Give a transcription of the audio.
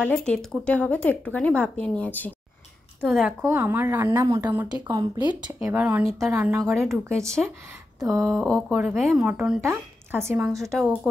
তেতকুটে হবে তো একটুখানি ভাপিয়ে নিয়েছি। তো দেখো আমার রান্না মোটামুটি কমপ্লিট। এবার অনিতা রান্নাঘরে ঢুকেছে, তো ও করবে মটনটা, খাসির মাংসটা ও।